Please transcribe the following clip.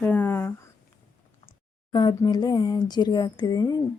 ಆದಮೇಲೆ ಜೀರಿಗೆ ಹಾಕ್ತಿದ್ದೀನಿ.